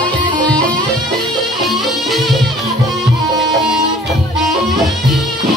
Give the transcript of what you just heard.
(no speech)